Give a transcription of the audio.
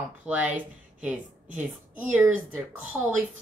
Place. His ears, they're cauliflower.